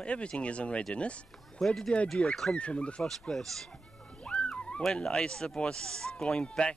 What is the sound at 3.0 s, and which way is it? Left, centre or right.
Speech, centre.